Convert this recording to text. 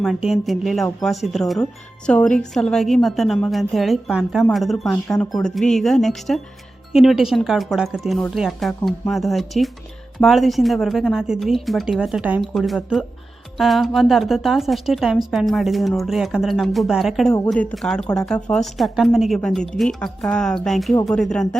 Aunty ಏನು ತಿನ್ನಲಿಲ್ಲ, ಉಪವಾಸ ಇದ್ರು ಅವರು. ಸೊ ಅವ್ರಿಗೆ ಸಲುವಾಗಿ ಮತ್ತು ನಮಗಂತ ಹೇಳಿ ಪಾನ್ಕ ಮಾಡಿದ್ರು, ಪಾನ್ಕನೂ ಕುಡಿದ್ವಿ. ಈಗ next invitation card ಕೊಡಾಕತ್ತೀವಿ ನೋಡ್ರಿ. ಅಕ್ಕ ಕುಂಕುಮ ಅದು ಹಚ್ಚಿ ಭಾಳ ದಿವಸದಿಂದ ಬರ್ಬೇಕನ್ನತ್ತಿದ್ವಿ, ಬಟ್ ಇವತ್ತು ಟೈಮ್ ಕೂಡಿ ಬಂತು. ಒಂದು ಅರ್ಧ ತಾಸು ಅಷ್ಟೇ ಟೈಮ್ ಸ್ಪೆಂಡ್ ಮಾಡಿದ್ವಿ ನೋಡ್ರಿ. ಯಾಕಂದ್ರೆ ನಮಗೂ ಬೇರೆ ಕಡೆ ಹೋಗೋದಿತ್ತು ಕಾರ್ಡ್ ಕೊಡೋಕೆ. ಫಸ್ಟ್ ಅಕ್ಕನ ಮನೆಗೆ ಬಂದಿದ್ವಿ, ಅಕ್ಕ ಬ್ಯಾಂಕಿಗೆ ಹೋಗೋರಿದ್ರಂತ.